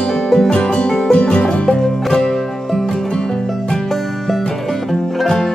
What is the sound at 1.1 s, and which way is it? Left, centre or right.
Music, left.